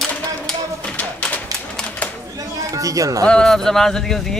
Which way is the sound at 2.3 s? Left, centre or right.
Right.